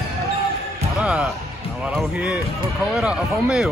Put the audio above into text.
Bara, það var áhugi frá KR að fá mig.